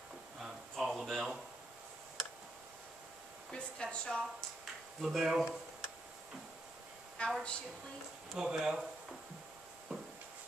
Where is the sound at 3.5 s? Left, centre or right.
Centre.